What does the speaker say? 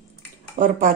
ஒரு